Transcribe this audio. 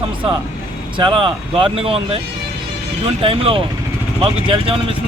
సమస్య చాలా దారుణంగా ఉంది. ఇటువంటి టైంలో మాకు జలజీవన్ మిషన్.